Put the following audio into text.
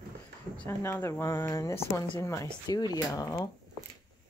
There's another one. This one's in my studio.